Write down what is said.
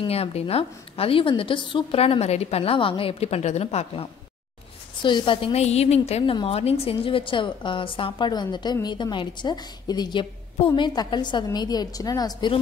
அப்படின்னா அதையும் வந்துட்டு சூப்பராக நம்ம ரெடி பண்ணலாம். வாங்க எப்படி பண்ணுறதுன்னு பார்க்கலாம். ஸோ இது பார்த்திங்கன்னா ஈவினிங் டைம் நான் மார்னிங் செஞ்சு வச்ச சாப்பாடு வந்துட்டு மீதம் ஆயிடுச்சு. இது எப்போவுமே தக்காளி சாதம் மீதி ஆயிடுச்சுன்னா நான் வெறும்